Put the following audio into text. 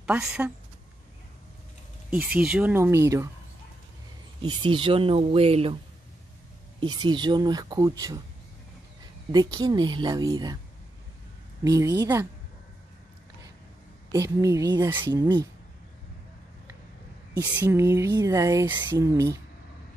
Pasa y si yo no miro, y si yo no huelo, y si yo no escucho, ¿de quién es la vida? ¿Mi vida? Es mi vida sin mí. Y si mi vida es sin mí,